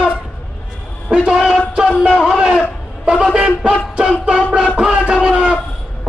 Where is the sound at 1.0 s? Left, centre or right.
Right.